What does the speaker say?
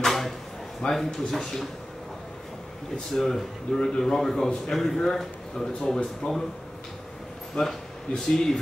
The right biting position. It's the rubber goes everywhere, so that's always the problem. But you see,